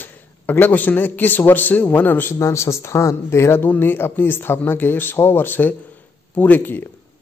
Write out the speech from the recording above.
अगला क्वेश्चन है, किस वर्ष वन अनुसंधान संस्थान देहरादून ने अपनी स्थापना के 100 वर्ष पूरे किए?